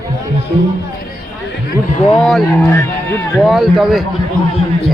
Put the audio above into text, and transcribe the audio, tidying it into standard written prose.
Good ball, good ball, তবে।